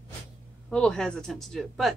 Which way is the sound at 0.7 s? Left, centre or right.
Centre.